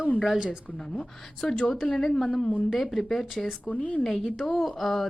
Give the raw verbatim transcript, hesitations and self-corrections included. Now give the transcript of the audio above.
ఉండ్రాలు చేసుకున్నాము. సో జ్యోతులు అనేది మనం ముందే ప్రిపేర్ చేసుకుని నెయ్యితో.